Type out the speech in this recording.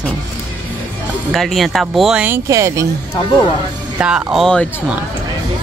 Galinha tá boa, hein, Kelly? Tá boa. Tá ótima.